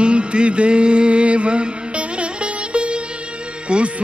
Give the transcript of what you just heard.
ದೇವ.